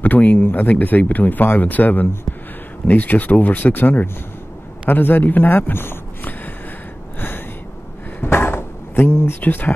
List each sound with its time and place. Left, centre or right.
0.0 s speech: left
7.2 s a sound: left
9.4 s speech: left